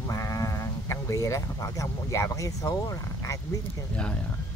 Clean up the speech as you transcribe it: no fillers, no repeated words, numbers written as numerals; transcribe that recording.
Mà căng bìa đó, hỏi cái ông già bán vé số là ai cũng biết hết trơn. Dạ.